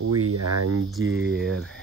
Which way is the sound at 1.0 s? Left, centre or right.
Right.